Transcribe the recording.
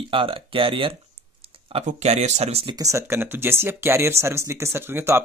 Career, आपको career service लिख के सर्च करना है। तो जैसे ही आप कैरियर सर्विस लिख के सर्च करेंगे तो आप।